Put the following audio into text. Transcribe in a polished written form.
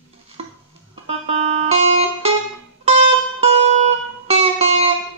(no speech)